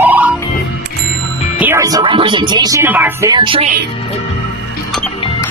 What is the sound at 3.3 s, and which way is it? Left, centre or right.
Music, right.